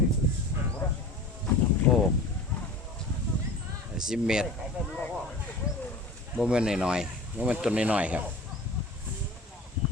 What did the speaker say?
โอ้ 10 เมตร บ่แม่นน้อยๆ บ่แม่นต้นน้อยๆ ครับ